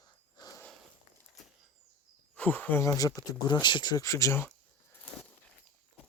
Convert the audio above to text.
Uff, powiem wam, że po tych górach się człowiek przygrzał.